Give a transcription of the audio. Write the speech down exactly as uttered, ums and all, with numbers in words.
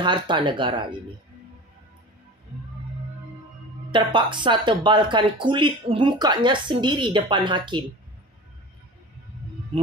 Harta negara ini. Terpaksa tebalkan kulit mukanya sendiri depan hakim.